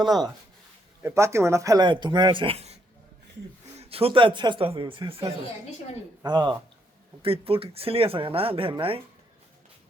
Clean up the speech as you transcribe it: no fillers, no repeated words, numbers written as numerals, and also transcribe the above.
না, এ পাখি মানে ফেলায় ধুমে আছে, সুতা চেষ্টা আছে। হ্যাঁ, পিট পুট ছিলি আছে না, দেখেন নাই।